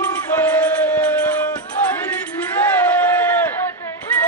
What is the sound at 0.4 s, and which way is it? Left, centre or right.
Music, centre.